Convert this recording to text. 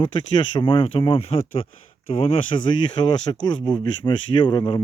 Ну таке, що маємо, то маємо, то вона ще заїхала, ще курс був більш-менш євро нормальний.